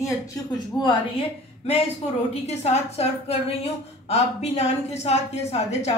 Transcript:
अच्छी खुशबू आ रही है। मैं इसको रोटी के साथ सर्व कर रही हूँ, आप भी नान के साथ या सादे चावल।